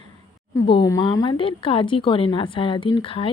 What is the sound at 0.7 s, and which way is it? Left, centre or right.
Speech, centre.